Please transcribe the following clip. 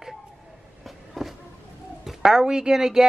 Are we gonna get